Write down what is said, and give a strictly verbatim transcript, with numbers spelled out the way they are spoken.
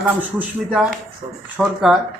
নাম সুস্মিতা সরকার।